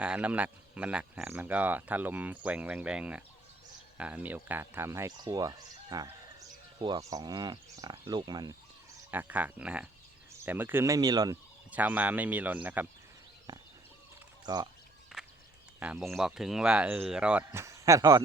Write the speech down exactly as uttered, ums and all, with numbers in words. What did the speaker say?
น้ำหนักมันหนักฮะมันก็ถ้าลมแกว่งแรงๆอ่ะ มีโอกาสทำให้ขั้ว ขั้วของ ลูกมัน ขาดนะฮะแต่เมื่อคืนไม่มีหล่นเช้ามาไม่มีหล่นนะครับ ก็ บ่งบอกถึงว่าเออรอด รอด